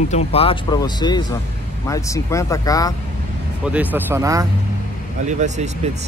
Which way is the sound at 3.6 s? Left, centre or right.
Centre.